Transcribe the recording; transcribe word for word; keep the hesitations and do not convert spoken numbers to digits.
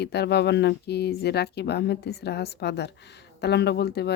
তার বাবার নাম কি? যে Rakib Ahmed is Raha's father. তাহলে আমরা বলতে পারি।